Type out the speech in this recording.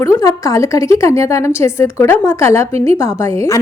నాకు కాలు కడిగి కన్యాదానం చేసేది కూడా మా కళాపిన్ని బాబాయే.